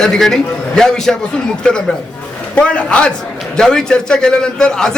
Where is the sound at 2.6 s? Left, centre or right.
Centre.